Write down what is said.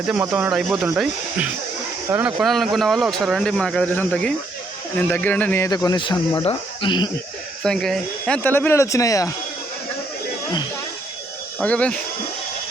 అయితే మొత్తం అన్నట్టు అయిపోతుంటాయి. ఎవరైనా కొనాలనుకున్న వాళ్ళు ఒకసారి రండి మన కదిరి సంతకి. నేను దగ్గర ఉండి నేనైతే కొనిస్తాను అనమాట. సో ఇంకా ఏం తెల్ల పిల్లలు వచ్చినాయా? Okay friends.